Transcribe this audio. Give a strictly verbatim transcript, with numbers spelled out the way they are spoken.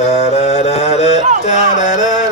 Da da da da da da.